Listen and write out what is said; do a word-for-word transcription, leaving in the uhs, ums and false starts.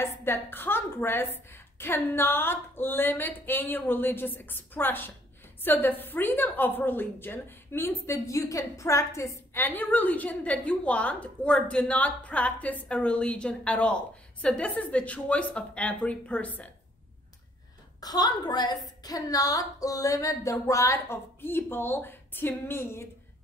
That Congress cannot limit any religious expression. So the freedom of religion means that you can practice any religion that you want or do not practice a religion at all. So this is the choice of every person. Congress cannot limit the right of people to meet,